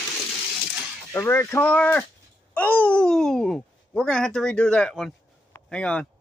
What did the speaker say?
The red car. Oh! We're going to have to redo that one. Hang on.